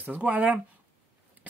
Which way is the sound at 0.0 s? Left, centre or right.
Right.